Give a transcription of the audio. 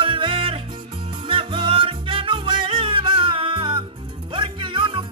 Volver, mejor que no vuelva, porque yo no.